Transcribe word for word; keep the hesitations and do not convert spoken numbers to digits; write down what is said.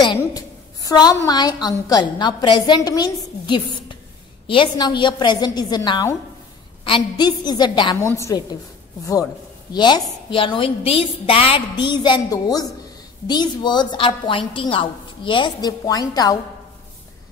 From my uncle. Now present means gift. Yes, now here present is a noun and this is a demonstrative word. Yes, we are knowing this, that, these and those. These words are pointing out. Yes, they point out.